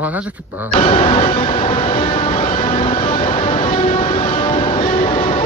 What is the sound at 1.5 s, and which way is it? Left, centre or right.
Train, left.